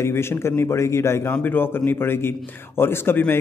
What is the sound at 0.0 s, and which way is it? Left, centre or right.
A man's voice, left.